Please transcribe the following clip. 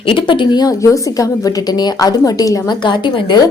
இதை பற்றி நீ யோசிக்காம விட்டுட்டேனே. அது மட்டும் இல்லாம கார்த்தி வந்து